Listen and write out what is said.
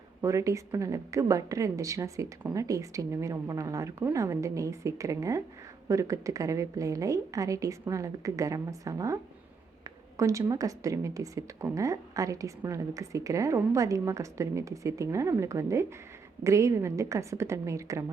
ஒரு டீஸ்பூன் அளவுக்கு பட்டர் இருந்துச்சுன்னா சேர்த்துக்கோங்க, டேஸ்ட் இன்னுமே ரொம்ப நல்லாயிருக்கும். நான் வந்து நெய் சேர்க்குறேங்க. ஒரு கொத்து கருவேப்பிலை இலை, அரை டீஸ்பூன் அளவுக்கு கரம் மசாலா, கொஞ்சமாக கஸ்தூரி மெத்தி சேர்த்துக்கோங்க. அரை டீஸ்பூன் அளவுக்கு சேர்க்குறேன். ரொம்ப அதிகமாக கஸ்தூரி மெத்தி சேர்த்திங்கன்னா நம்மளுக்கு வந்து கிரேவி வந்து கசப்பு தன்மை இருக்கிற மாதிரி.